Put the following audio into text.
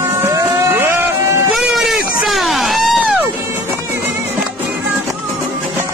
Uri Orissa!